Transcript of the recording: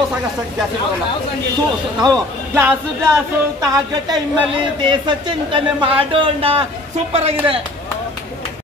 ಜಾಸ್ತಿ ಬರಲ್ಲ. ನಾವು ಗ್ಲಾಸು ಗ್ಲಾಸು ತಾಗ ಟೈಮಲ್ಲಿ ದೇಶ ಚಿಂತನೆ ಮಾಡೋಣ. ಸೂಪರ್ ಆಗಿದೆ.